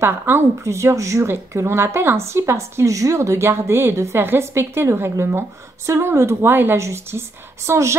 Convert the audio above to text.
Par un ou plusieurs jurés, que l'on appelle ainsi parce qu'ils jurent de garder et de faire respecter le règlement selon le droit et la justice, sans